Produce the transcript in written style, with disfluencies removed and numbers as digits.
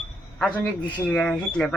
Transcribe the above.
अजून एक दिवशी इथल्या.